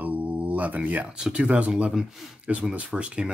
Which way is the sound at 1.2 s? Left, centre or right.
Right.